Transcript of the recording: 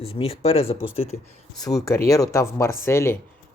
Зміг перезапустити свою кар'єру та в Марселі.